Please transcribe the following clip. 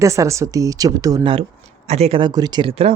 సరస్వతి చెబుతూ ఉన్నారు. అదే కదా గురు చరిత్ర.